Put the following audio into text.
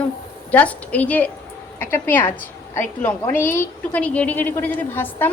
Just এই যে একটা পেঁয়াজ আর একটু লঙ্কা, মানে এই একটুখানি গেড়ি গেড়ি করে যদি ভাজতাম।